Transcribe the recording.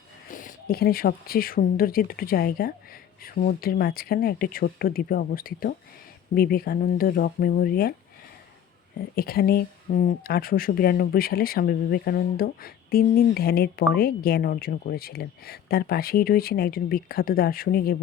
এখানে সবচেয়ে সুন্দর যে দুটো জায়গা, সমুদ্রের মাঝখানে একটা ছোট্ট দ্বীপে অবস্থিত বিবেকানন্দ রক মেমোরিয়াল। এখানে 1892 সালে স্বামী বিবেকানন্দ 3 দিন ধ্যানের পরে জ্ঞান অর্জন করেছিলেন। তার পাশেই রয়েছেন একজন বিখ্যাত দার্শনিক এবং।